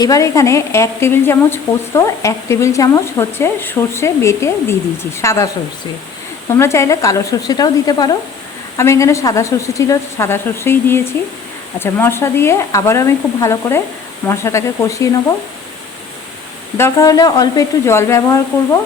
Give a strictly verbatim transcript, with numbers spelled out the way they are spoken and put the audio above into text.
এবার এখানে এক টেবিল চামচ পোস্ত, এক টেবিল চামচ হচ্ছে সর্ষে বেটে দিয়ে দিয়েছি, সাদা সর্ষে। তোমরা চাইলে কালো সর্ষেটাও দিতে পারো। আমি এখানে সাদা সর্ষে ছিল, সাদা সর্ষেই দিয়েছি। আচ্ছা, মশলা দিয়ে আবারও আমি খুব ভালো করে মশলাটাকে কষিয়ে নেব। দরকার হলে অল্প একটু জল ব্যবহার করব।